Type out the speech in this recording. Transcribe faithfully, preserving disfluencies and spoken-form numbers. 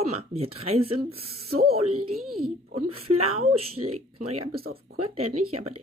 Guck mal, wir drei sind so lieb und flauschig. Naja, bis auf Kurt, der nicht, aber der